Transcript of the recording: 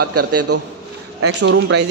बात करते हैं तो ex showroom price.